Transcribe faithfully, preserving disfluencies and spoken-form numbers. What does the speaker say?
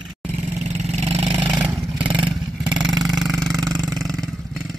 (no speech)